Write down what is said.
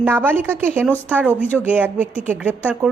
নাবালিকাকে হেনস্থার অভিযোগে এক ব্যক্তিকে গ্রেপ্তার করল।